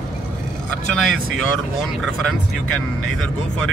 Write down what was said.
Archana is your own preference. You can either go for